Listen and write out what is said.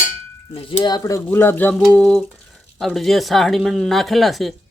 ને જે આપણે ગુલાબજાંબુ આપણે જે સાહણીમાં નાખેલા છે.